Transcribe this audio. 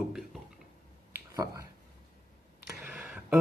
Dobbiamo fare.